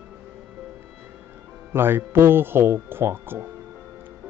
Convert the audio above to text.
来保护看顾。